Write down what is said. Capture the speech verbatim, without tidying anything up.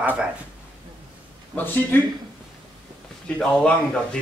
A vijf. Wat ziet u? U ziet al lang dat dit.